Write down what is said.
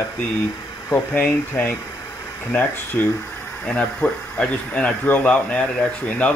The propane tank connects to, and I drilled out and added actually another.